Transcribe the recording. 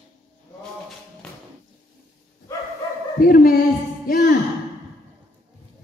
Firmes, ya.